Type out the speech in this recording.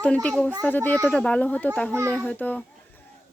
অর্থনৈতিক অবস্থা যদি এতটা ভালো হতো তাহলে হয়তো।